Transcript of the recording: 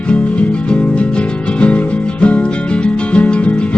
(no speech)